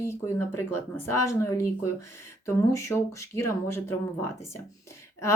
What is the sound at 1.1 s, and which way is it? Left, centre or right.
Speech, left.